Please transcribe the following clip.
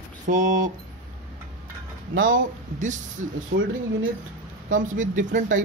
So now this soldering unit comes with different type.